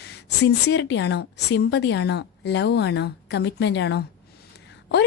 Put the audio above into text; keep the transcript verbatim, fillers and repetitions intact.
Sincerity ആണോ, sympathy ആണോ, love ആണോ, കമ്മിറ്റ്മെന്റ് ആണോ? ഒരു